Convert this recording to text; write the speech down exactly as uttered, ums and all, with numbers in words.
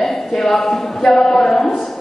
Que, que elaboramos.